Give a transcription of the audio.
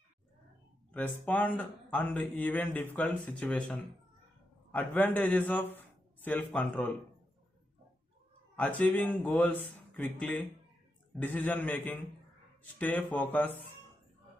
Respond and even difficult situation. Advantages of self control: achieving goals quickly, decision making, stay focused.